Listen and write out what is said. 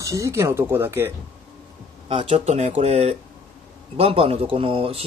支持機のとこだけ、あ、ちょっとね、これ、バンパーのとこの支